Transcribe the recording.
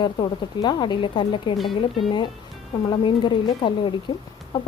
ചേർത്ത് കൊടുത്തിട്ടില്ല. അടിയിൽ കല്ലൊക്കെ ഉണ്ടെങ്കിൽ പിന്നെ നമ്മളെ മീൻ കറിയിൽ കല്ല് കടിക്കും. അപ്പോൾ